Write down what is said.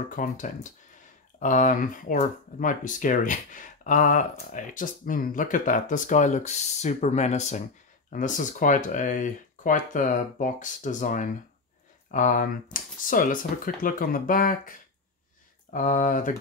Content. Or it might be scary. I just mean, look at that. This guy looks super menacing. And this is quite the box design. So let's have a quick look on the back. The